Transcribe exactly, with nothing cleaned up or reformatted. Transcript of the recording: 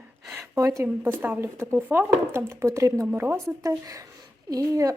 Потім поставлю в таку форму, там потрібно морозити. І